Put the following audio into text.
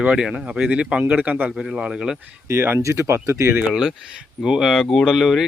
പരിപാടിയാണ്. അപ്പോൾ ഇതിൽ പങ്കെടുക്കാൻ താല്പര്യമുള്ള ആളുകൾ ഈ 5 to 10 തീയതികളിൽ ഗൂഡല്ലൂർ